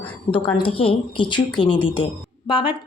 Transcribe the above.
দোকান থেকে কিছু কিনে দিতে। বাবা।